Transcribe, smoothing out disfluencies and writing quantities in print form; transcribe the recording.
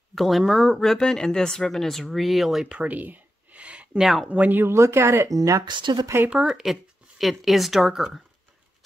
Glimmer ribbon, and this ribbon is really pretty. Now, when you look at it next to the paper, it is darker.